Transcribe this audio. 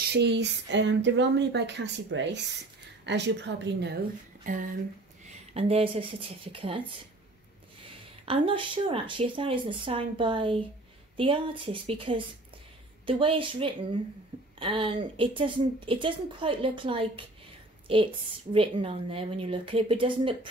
She's the Romany by Cassie Brace, as you probably know, and there's her certificate. I'm not sure actually if that isn't signed by the artist, because the way it's written, and it doesn't quite look like it's written on there when you look at it, but it doesn't look